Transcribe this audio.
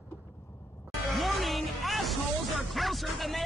Warning, assholes are closer than they